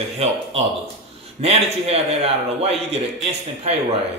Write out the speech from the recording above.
Help others. Now that you have that out of the way, you get an instant pay raise.